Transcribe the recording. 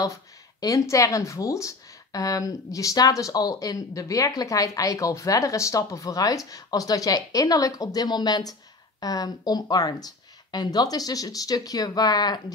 Intern voelt. Je staat dus al in de werkelijkheid eigenlijk al verdere stappen vooruit als dat jij innerlijk op dit moment omarmt. En dat is dus het stukje waar